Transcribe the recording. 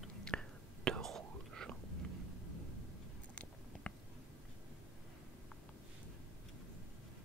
De rouge.